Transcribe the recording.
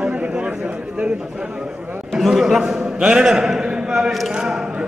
నువ్వు ఇట్లా.